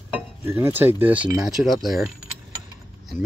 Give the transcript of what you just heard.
You're going to take this and match it up there and